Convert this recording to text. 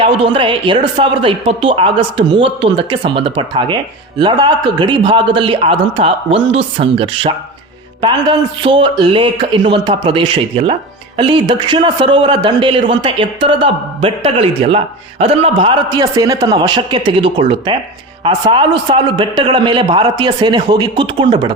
ಯಾವುದು ಅಂದರೆ 2020 ಆಗಸ್ಟ್ 31ಕ್ಕೆ ಸಂಬಂಧಪಟ್ಟ ಹಾಗೆ ಲಡಾಖ್ ಗಡಿ ಭಾಗದಲ್ಲಿ ಆದಂಥ ಒಂದು ಸಂಘರ್ಷ. ಪ್ಯಾಂಗಾಂಗ್ ಸೋ ಲೇಕ್ ಎನ್ನುವಂಥ ಪ್ರದೇಶ ಇದೆಯಲ್ಲ, ಅಲ್ಲಿ ದಕ್ಷಿಣ ಸರೋವರ ದಂಡೆಯಲ್ಲಿರುವಂಥ ಎತ್ತರದ ಬೆಟ್ಟಗಳಿದೆಯಲ್ಲ, ಅದನ್ನು ಭಾರತೀಯ ಸೇನೆ ತನ್ನ ವಶಕ್ಕೆ ತೆಗೆದುಕೊಳ್ಳುತ್ತೆ. ಆ ಸಾಲು ಸಾಲು ಬೆಟ್ಟಗಳ ಮೇಲೆ ಭಾರತೀಯ ಸೇನೆ ಹೋಗಿ ಕೂತ್ಕೊಂಡು ಬಿಡುತ್ತೆ.